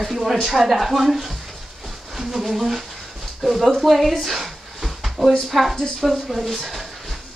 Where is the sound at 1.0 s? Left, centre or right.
Centre.